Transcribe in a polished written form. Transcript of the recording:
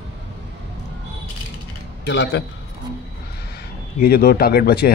चलाकर ये जो दो टारगेट बचे।